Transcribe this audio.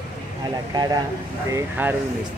A la cara de Harold Mestrín.